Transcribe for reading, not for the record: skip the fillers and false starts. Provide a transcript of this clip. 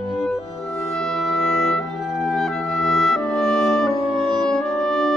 (no speech)